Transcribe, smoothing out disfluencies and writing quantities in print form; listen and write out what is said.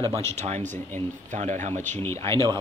A bunch of times and found out how much you need. I know how